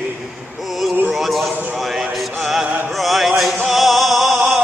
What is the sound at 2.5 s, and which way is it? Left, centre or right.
Music, centre.